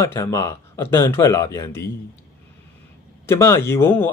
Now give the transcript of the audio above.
ထံမှအသံထွက်လာပြန်သည်။ကျမရေပုံးကို